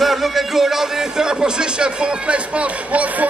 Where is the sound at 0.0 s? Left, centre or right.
Centre.